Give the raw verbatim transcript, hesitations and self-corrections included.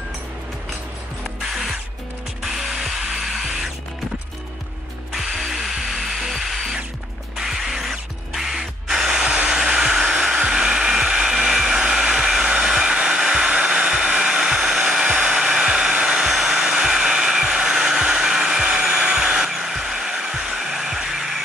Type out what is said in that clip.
(no speech)